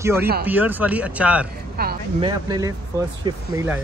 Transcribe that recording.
और ये पियर्स वाली अचार। हाँ। मैं अपने लिए फर्स्ट शिफ्ट में ही लाया।